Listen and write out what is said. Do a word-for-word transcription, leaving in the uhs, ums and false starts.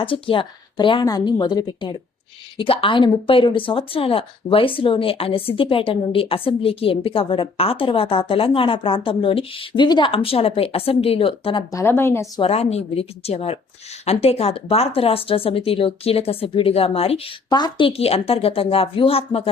రాజకీయ ప్రయాణాన్ని మొదలుపెట్టాడు. ఇక ఆయన ముప్పై రెండు సంవత్సరాల వయసులోనే ఆయన సిద్దిపేట నుండి అసెంబ్లీకి ఎంపికవ్వడం, ఆ తర్వాత తెలంగాణ ప్రాంతంలోని వివిధ అంశాలపై అసెంబ్లీలో తన బలమైన స్వరాన్ని వినిపించేవారు. అంతేకాదు, భారత రాష్ట్ర సమితిలో కీలక సభ్యుడిగా మారి పార్టీకి అంతర్గతంగా వ్యూహాత్మక